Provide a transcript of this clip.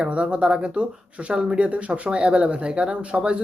কেন? কারণ তারা কিন্তু সোশ্যাল মিডিয়াতে সবসময় অ্যাভেলেবেল থাকে। কারণ সবাই।